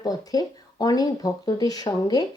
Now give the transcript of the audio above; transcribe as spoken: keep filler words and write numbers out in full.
পথে অনেক ভক্তদের সঙ্গে।